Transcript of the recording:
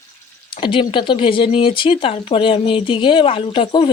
ডিমটা তো ভেজে নিয়েছি, তারপরে আমি এইদিকে আলুটাকেও।